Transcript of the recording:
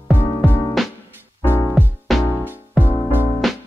(no speech)